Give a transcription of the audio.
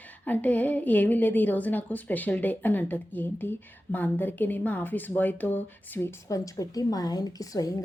అంటే ఏమీ లేదు, ఈరోజు నాకు స్పెషల్ డే అని అంటది. ఏంటి, మా అందరికీనేమో ఆఫీస్ బాయ్తో స్వీట్స్ పంచిపెట్టి మా ఆయనకి స్వయంగా.